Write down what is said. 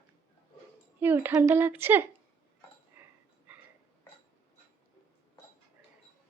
ঠান্ডা লাগছে?